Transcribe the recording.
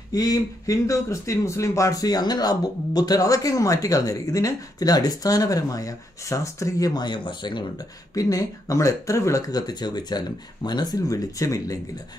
ഈ ഹിന്ദു, ക്രിസ്ത്യൻ, മുസ്ലിം, പാഴ്സി, അങ്ങനെ ബുദ്ധർ അതൊക്കെ അങ്ങ് മാറ്റിക്കളഞ്ഞേര്. ഇതിന് ചില അടിസ്ഥാനപരമായ ശാസ്ത്രീയമായ വശങ്ങളുണ്ട്. പിന്നെ നമ്മൾ എത്ര വിളക്ക് കത്തിച്ച് വെച്ചാലും മനസ്സിൽ വെളിച്ചമില്ലെങ്കിൽ,